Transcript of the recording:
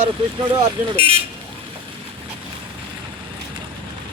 కృష్ణుడు, అర్జునుడు.